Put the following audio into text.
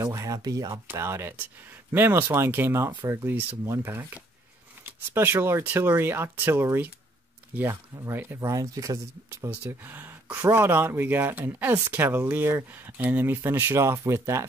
So happy about it. Mamoswine came out for at least one pack. Special Artillery, Octillery. Yeah, right, it rhymes because it's supposed to. Crawdaunt, we got an Escavalier, and then we finish it off with that.